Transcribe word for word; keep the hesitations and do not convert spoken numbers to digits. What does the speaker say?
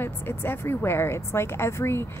It's, it's everywhere. It's like every